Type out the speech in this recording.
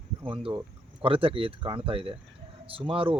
ಒಂದು ಕೊರತೆ ಎದ್ದು ಕಾಣ್ತಾ ಇದೆ. ಸುಮಾರು.